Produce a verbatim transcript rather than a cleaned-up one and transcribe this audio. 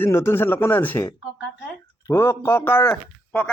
নতুন চেণ্ডেল কোনে আনিছে? ককাকে। অ' ককাৰ। ককা।